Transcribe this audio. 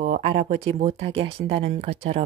알아보지 못하게 하신다는 것처럼.